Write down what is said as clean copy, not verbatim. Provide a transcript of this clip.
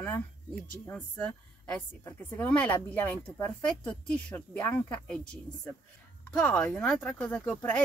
I jeans, eh sì, perché secondo me è l'abbigliamento perfetto, t-shirt bianca e jeans. Poi un'altra cosa che ho preso.